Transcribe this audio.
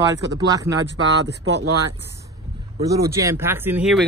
It's got the black nudge bar, the spotlights. We're a little jam-packed in here. We